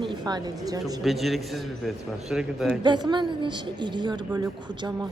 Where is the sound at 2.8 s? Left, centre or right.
Centre.